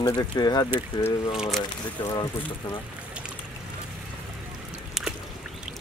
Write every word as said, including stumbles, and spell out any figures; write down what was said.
দেখছে, হ্যাঁ দেখছে, আমরা দেখতে পারার করতেছে না।